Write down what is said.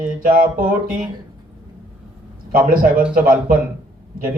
च्या पोटी. कांबळे साहेबांचं बालपण ज्यांनी.